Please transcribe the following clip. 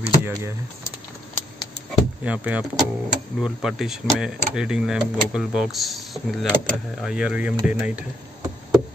भी दिया गया है। यहाँ पे आपको डुअल पार्टीशन में reading lamp, Google box मिल जाता है। IRVM day night है।